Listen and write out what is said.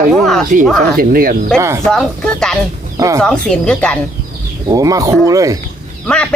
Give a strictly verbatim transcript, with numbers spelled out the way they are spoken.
สี่สองเส้นด้วยกัน เป็นสองคือกันเป็นสองเส้นคือกัน โอ้มาคู่เลย มา